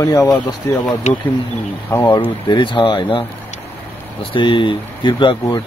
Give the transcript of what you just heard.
पनि अब जस्तै अब जोखिम ठाउँहरू धेरै छ हैन, जस्तै त्रिपुराकोट।